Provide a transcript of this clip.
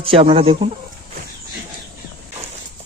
আপনারা দেখুন।